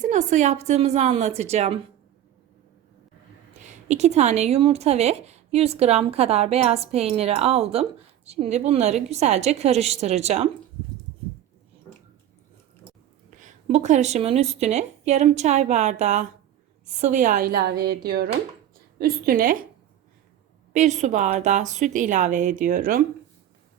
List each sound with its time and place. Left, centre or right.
0.0 s speech: right
3.6 s speech: right
13.3 s a woman's voice: right
20.7 s a woman's voice: right